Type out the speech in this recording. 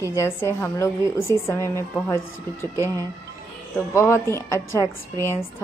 कि जैसे हम लोग भी उसी समय में पहुंच चुके हैं। तो बहुत ही अच्छा एक्सपीरियंस था।